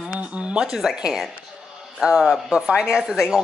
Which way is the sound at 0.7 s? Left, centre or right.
Centre.